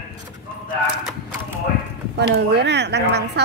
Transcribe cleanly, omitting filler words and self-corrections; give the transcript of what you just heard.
Còn ở dưới là đằng đằng sau.